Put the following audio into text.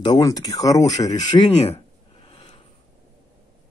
Довольно-таки хорошее решение.